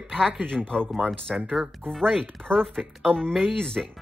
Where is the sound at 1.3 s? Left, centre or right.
Centre.